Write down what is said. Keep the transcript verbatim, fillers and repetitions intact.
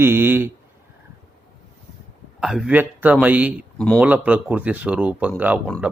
అవ్యక్తమై మూల ప్రకృతి స్వరూపంగా ఉండ.